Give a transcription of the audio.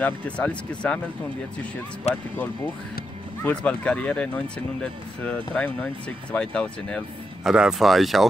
Da habe ich das alles gesammelt und jetzt ist jetzt Batigol Buch, Fußballkarriere 1993, 2011. Da erfahre ich auch.